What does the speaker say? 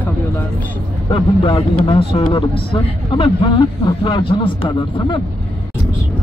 Kalıyorlarmış. O gün geldiği zaman söylerim size. Ama günlük ihtiyacınız kadar, tamam mı?